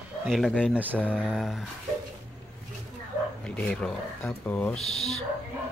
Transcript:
Nailagay na sa kaldero. Tapos,